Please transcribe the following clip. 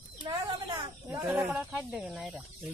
না, যাবে না। খাই দেবে না এরা।